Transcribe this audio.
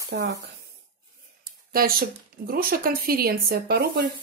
Так. Дальше груша конференция по рубль.